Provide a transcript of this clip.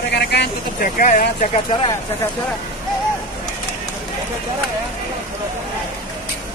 Rekan-rekan tetap jaga ya, jaga jarak, jaga jarak. Jaga jarak ya.